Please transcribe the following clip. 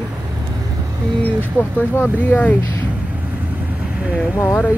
E os portões vão abrir às 1 hora.